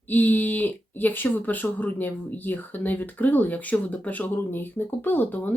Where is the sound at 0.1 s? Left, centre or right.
Left.